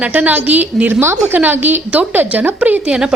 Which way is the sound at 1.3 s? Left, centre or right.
Right.